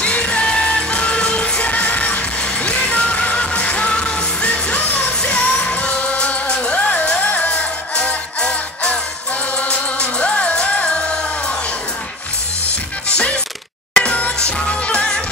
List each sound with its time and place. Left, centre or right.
0.0 s music: left
13.9 s music: left